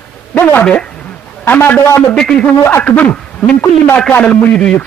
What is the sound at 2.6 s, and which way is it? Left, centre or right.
Speech, left.